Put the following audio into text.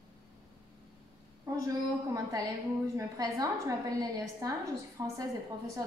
Bonjour, comment allez-vous? Je me présente, je m'appelle Nelly Austin, je suis française et professeure.